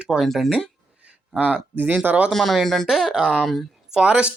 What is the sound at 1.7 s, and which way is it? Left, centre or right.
Speech, right.